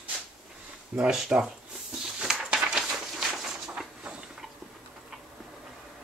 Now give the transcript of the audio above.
Nice stuff.